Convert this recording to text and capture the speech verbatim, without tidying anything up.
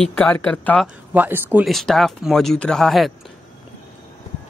कार्यकर्ता व school staff मौजूद रहा है।